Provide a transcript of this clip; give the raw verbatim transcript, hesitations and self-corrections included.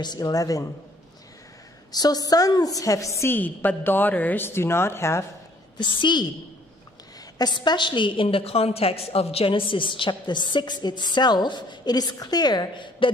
eleven. So sons have seed, but daughters do not have the seed. Especially in the context of Genesis chapter six itself, it is clear that